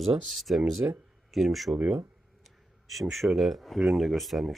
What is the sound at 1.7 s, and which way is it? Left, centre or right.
Speech, centre.